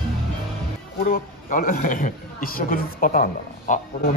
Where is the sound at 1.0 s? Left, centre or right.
Left.